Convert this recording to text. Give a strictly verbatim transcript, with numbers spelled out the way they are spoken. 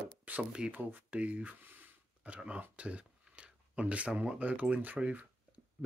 Some people do, I don't know, to understand what they're going through.